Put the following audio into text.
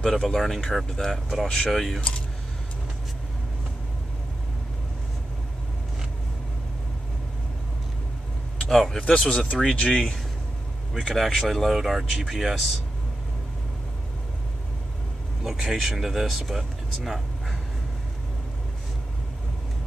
Bit of a learning curve to that, but I'll show you. Oh, if this was a 3G, we could actually load our GPS location to this, but it's not.